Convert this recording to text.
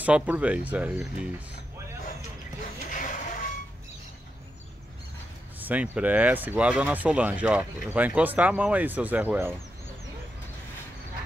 Só por vez, é isso. Sem pressa, igual a dona Solange, ó. Vai encostar a mão aí, seu Zé Ruela.